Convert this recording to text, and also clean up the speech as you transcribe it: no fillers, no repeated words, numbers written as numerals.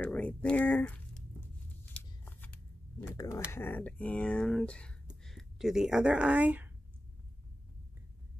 Right there. I'm gonna go ahead and do the other eye.